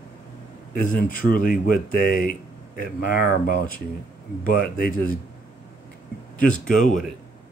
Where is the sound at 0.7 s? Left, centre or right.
Left.